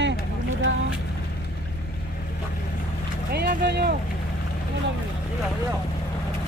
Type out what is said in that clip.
Muda. Ayo, ayo. Iyo, iyo.